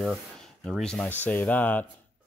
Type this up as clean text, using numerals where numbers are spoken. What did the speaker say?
The reason I say that